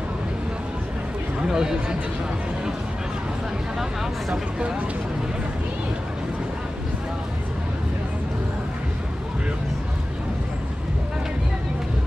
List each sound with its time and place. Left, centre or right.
1.4 s speech: centre
4.3 s speech: right